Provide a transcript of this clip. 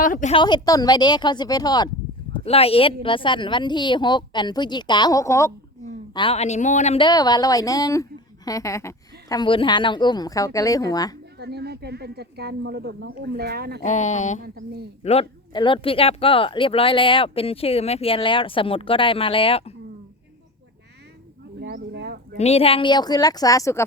เขาเฮ็ดต้นไว้เด้เขาสิไปทอด101ว่าสั้นวันที่6อันพฤศจิกา66 เอาอันนี้โมนำเด้อว่า100 ทำบุญหาน้องอุ้มเขาก็เลยหัว ตอนนี้แม่เพนเป็นจัดการมรดกน้องอุ้มแล้วนะคะ เออ ทำนั่นทำนี่ รถปิกอัพก็เรียบร้อยแล้ว เป็นชื่อแม่เพียนแล้ว สมุดก็ได้มาแล้ว ดีแล้วดีแล้ว มีทางเดียวคือรักษาสุข